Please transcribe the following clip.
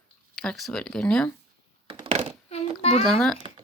Arkası böyle görünüyor. Buradan da